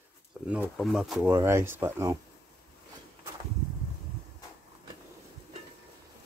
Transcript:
So now come back to our rice pot now.